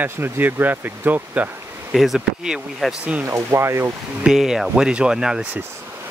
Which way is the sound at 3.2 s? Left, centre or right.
Right.